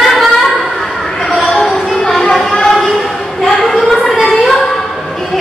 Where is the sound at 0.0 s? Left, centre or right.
Centre.